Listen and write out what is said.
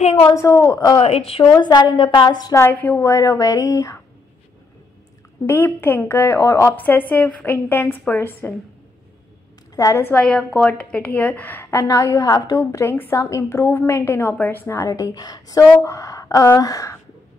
Thing also, it shows that in the past life you were a very deep thinker or obsessive, intense person. That is why you have got it here, and now you have to bring some improvement in your personality. So